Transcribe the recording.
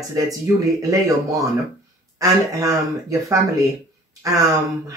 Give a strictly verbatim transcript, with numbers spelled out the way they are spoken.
Dat jullie Leo man en um, je family um,